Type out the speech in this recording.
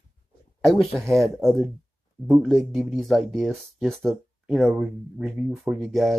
I wish I had other bootleg DVDs like this just to, you know, review for you guys.